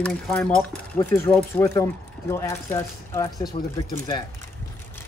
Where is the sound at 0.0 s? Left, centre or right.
Centre.